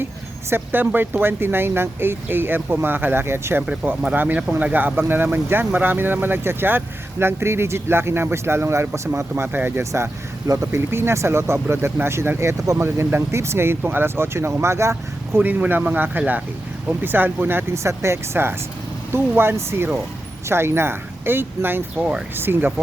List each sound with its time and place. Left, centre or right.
0.5 s speech: right
4.1 s speech: right
9.3 s speech: right
9.9 s speech: right
15.4 s speech: right
17.8 s speech: right
21.9 s speech: centre
22.4 s speech: right